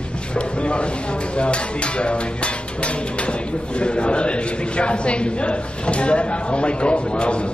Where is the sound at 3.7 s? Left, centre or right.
Left.